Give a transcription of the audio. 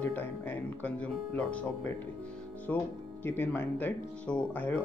The time and consume lots of battery. So keep in mind that. So I have